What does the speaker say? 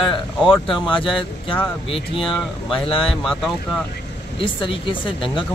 और टर्म आ जाए, क्या बेटियां, महिलाएं, माताओं का इस तरीके से नंगा।